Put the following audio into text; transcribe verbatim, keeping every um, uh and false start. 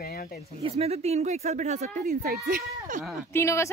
इसमें तो तीन को एक साथ बैठा सकते हैं, तीन साइड से। तीनों का।